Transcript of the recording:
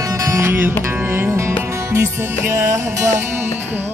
Thiếu em như sân ga vắng.